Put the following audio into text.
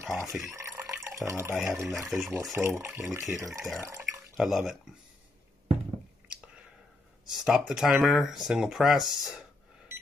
Coffee by having that visual flow indicator there. I love it. Stop the timer, single press.